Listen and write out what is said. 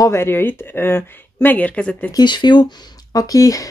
Haverjait, megérkezett egy kisfiú, aki